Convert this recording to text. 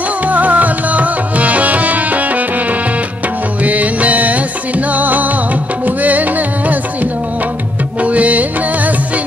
මුවේ නෑ සිනා, මුවේ නෑ සිනා, මුවේ නෑ.